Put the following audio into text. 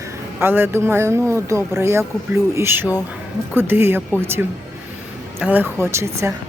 Але думаю, ну добре, я куплю і що? Куди я потім? Але хочеться.